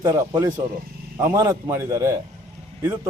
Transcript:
ಥರ ಪೊಲೀಸವರು ಅಮಾನತ್ ಮಾಡಿದ್ದಾರೆ. ಇದು.